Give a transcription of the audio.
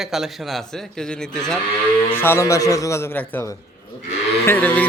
Collection আছে, কেউ যদি নিতে চান সালম ভাইয়ের সাথে যোগাযোগ রাখতে হবে। এটা বিক্রি।